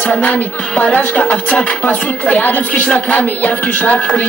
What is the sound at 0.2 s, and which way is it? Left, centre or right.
Music, left.